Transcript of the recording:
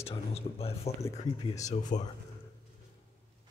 Tunnels, but by far the creepiest so far.